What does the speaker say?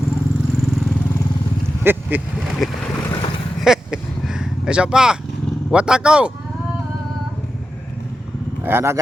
Isa pa. Watako. Ayan na.